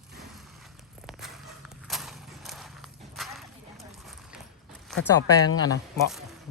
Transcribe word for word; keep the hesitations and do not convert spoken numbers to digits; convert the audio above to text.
เขาเจ้าแป้งอ่ะนะเหมาะ.